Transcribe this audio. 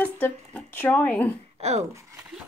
Just the drawing. Oh.